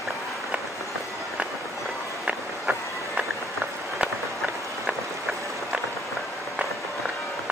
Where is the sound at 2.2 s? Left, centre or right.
Centre.